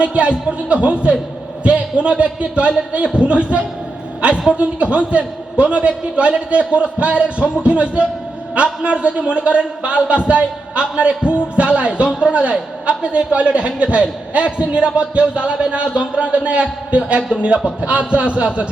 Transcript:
কি আজ পর্যন্ত হনছেন যে কোনো ব্যক্তি টয়লেটে গিয়ে খুন হয়েছে? আজ পর্যন্ত কি হনছেন কোনো ব্যক্তি টয়লেটে যেয়ে ক্রস ফায়ারের সম্মুখীন হয়েছে? আপনার যদি মনে করেন বাল বাচ্চায় আপনারে খুব জ্বালায়, যন্ত্রণা দেয়, আপনি যে টয়লেটে হ্যাঙ্গে থাকেন, এক নিরাপদ, কেউ জ্বালাবে না, যন্ত্রণা দেবে না, একদম নিরাপদ থাকে। আচ্ছা আচ্ছা আচ্ছা।